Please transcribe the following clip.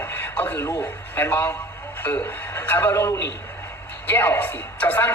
ก็คือลูกแมนบองเออคันว่าเรื่องลูกนี่ แยกออกสิเจ้าสร้าง